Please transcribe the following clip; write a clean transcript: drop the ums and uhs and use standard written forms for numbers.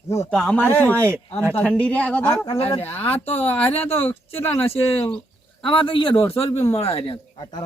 તો અમારે શું આ ઠંડી રે આગળ તો? આ કલર અરે આ તો આર્યા તો કેટલા ના છે? આમાં તો અહીંયા 150 રૂપિયા મળે આર્યા. આ તારા.